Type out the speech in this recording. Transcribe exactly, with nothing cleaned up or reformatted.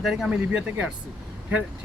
তারিখ আমি লিবিয়া থেকে আসছি।